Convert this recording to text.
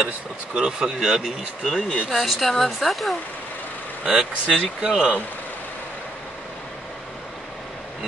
Tady snad skoro fakt žádný místo není. Jak Až tamhle vzadu. A jak jsi říkala?